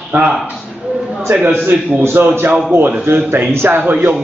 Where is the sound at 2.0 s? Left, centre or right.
Right.